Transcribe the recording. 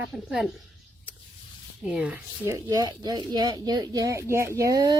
เพื่อนๆ เนี่ย เยอะแยะ เยอะแยะ เยอะแยะ แยะเยอ